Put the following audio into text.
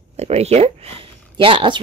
Like right here. Yeah, that's